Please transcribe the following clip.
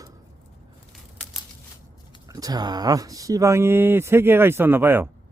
자, 시방이 3개가 있었나 봐요.